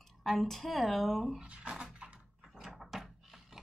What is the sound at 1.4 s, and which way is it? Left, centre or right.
Speech, right.